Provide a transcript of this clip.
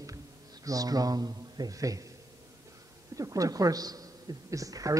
Strong faith. Which of course is the